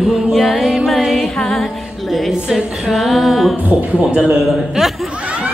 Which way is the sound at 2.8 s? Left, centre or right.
Centre.